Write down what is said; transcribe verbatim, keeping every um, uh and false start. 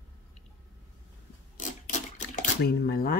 Clean my line.